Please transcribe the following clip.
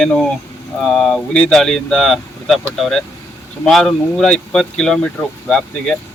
ಏನು ಹುಲಿ ದಾಳಿಯಿಂದ ಮೃತಪಟ್ಟವರೆ. ಸುಮಾರು 120 ಕಿಲೋಮೀಟ್ರು ವ್ಯಾಪ್ತಿಗೆ.